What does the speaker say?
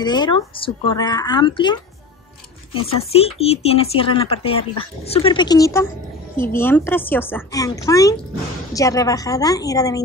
Su correa amplia. Es así y tiene cierre en la parte de arriba. Súper pequeñita y bien preciosa. Anne Klein, ya rebajada, era de